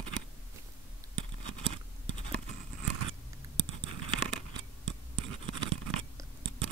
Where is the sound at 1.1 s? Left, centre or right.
Right.